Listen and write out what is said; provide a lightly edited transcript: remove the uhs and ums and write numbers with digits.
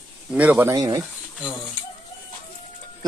मेरो भनाइ है।